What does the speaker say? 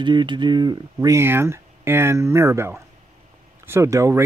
Rianne, and Mirabelle. So Do, Re,